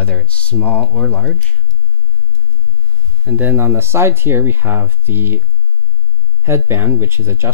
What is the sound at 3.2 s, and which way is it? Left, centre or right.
Speech, centre.